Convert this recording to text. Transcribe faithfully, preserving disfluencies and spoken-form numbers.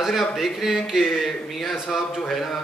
नाज़रीन, आप देख रहे हैं कि मियाँ साहब जो है ना।